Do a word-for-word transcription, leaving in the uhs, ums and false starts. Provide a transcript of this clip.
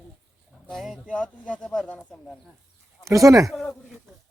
नाही, ते आतून घ्यायचा बारदाना समजा. सोन्या.